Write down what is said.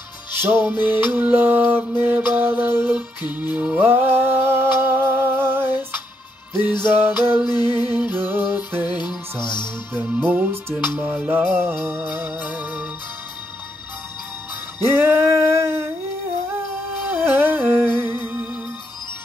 Show me you love me by the look in your eyes. These are the little things I need the most in my life. Yeah.